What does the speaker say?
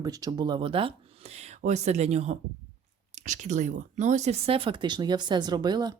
Щоб була вода. Ось це для нього шкідливо. Ну ось і все, фактично, я все зробила.